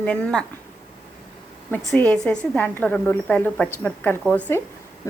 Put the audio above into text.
నిన్న మిక్సీ వేసేసి దాంట్లో 2 ఉల్లిపాయలు పచ్చిమిరపకాయలు కోసి.